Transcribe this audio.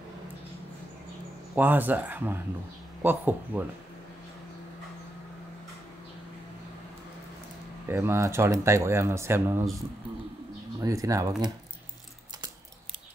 Quá dạ mà luôn, quá khủng luôn. Để em cho lên tay của em xem nó như thế nào bác nhé.